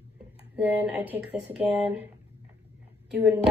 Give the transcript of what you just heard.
Then I take this again, do another.